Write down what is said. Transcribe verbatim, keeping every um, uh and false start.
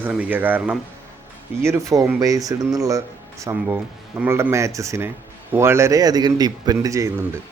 ശ്രമിക്കുക. കാരണം ഈ ഒരു ഫോം ബേസ്ഡ് എന്നുള്ള സംഭവം നമ്മളുടെ മാച്ചസിനെ വളരെയധികം ഡിപ്പെൻഡ് ചെയ്യുന്നുണ്ട്.